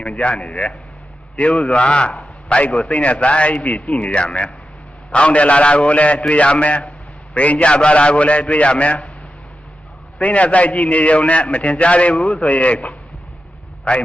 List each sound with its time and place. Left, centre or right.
0.0 s a man's voice: left
10.2 s a man's voice: left